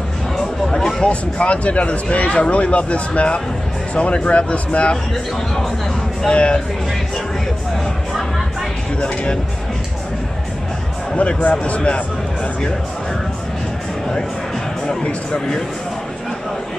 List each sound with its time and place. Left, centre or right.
0.7 s a sound: centre
1.0 s speech: left
6.2 s speech: left
9.0 s speech: left
11.1 s speech: left